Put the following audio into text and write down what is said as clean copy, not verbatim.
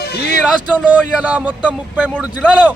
ఈ రాష్ట్రంలో ఇలా మొత్తం 33 జిల్లాలో.